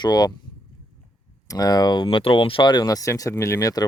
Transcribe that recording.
Що в метровому шарі у нас 70 мм.